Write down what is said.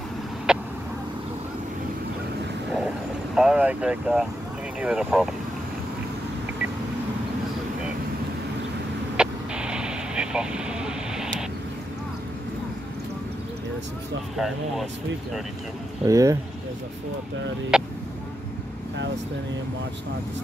All right, Greg, you can give it a probe. Yeah, there's some stuff going on this weekend. 32. Oh, yeah? There's a 4:30 Palestinian March Not to